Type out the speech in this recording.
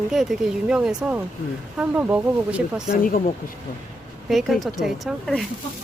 게 되게 유명해서 한번 먹어보고 싶었어. 난 이거 먹고 싶어. 베이컨 potato. 네.